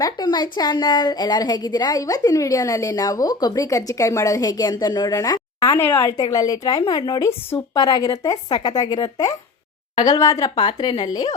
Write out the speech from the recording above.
Back to my channel. ಎಲ್ಲರೂ ಹೇಗಿದ್ದೀರಾ? ಇವತ್ತಿನ ವಿಡಿಯೋನಲ್ಲಿ ನಾವು ಕೊಬ್ಬರಿ ಕರ್ಜಿಕಾಯಿ ಮಾಡೋದು ಹೇಗೆ ಅಂತ ನೋಡೋಣ. ನಾನು ಹೇಳೋ ಅಳತೆಗಳಲ್ಲಿ ಟ್ರೈ ಮಾಡಿ ನೋಡಿ, ಸೂಪರ್ ಆಗಿರುತ್ತೆ, ಸಖತ್ತಾಗಿರುತ್ತೆ. ಅಗಲವಾದ ಪಾತ್ರೆಯಲ್ಲಿ.